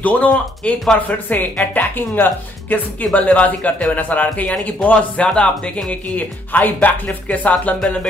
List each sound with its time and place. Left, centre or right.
0.0 s speech: left
3.1 s speech: left
6.1 s speech: left